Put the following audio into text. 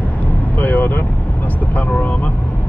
There you are, Dad. That's the panorama.